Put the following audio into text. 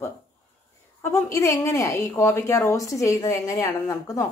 അപ്പം ഇതെങ്ങനെയാണ് ഈ കോവയ്ക്ക റോസ്റ്റ് ചെയ്യുന്നത് എങ്ങനെയാണെന്ന് നമുക്ക് നോക്കാം.